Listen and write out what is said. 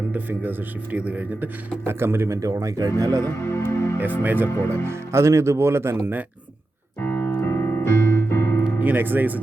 രണ്ട് fingers shift ചെയ്ത് കഴിഞ്ഞിട്ട് അക്കമ്പനിമെൻറ്റ് ഓണായി കഴിഞ്ഞാൽ അത് F major code. അതിന് ഇതുപോലെ തന്നെ ഇങ്ങനെ എക്സസൈസ്.